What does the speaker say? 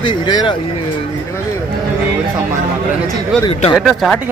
20 ഒരു സമ്മാനം മാത്രം. എന്ന് വെച്ചാൽ 20 കിട്ടണം. ഏറ്റവും സ്റ്റാർട്ടിങ്.